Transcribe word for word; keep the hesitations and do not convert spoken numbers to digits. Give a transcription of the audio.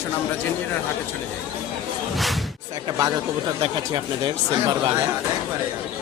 আমরা জিঞ্জিরার হাটে চলে যাই। একটা বাঘা কবুতর দেখাচ্ছি আপনাদের, সিলভার বাঘা।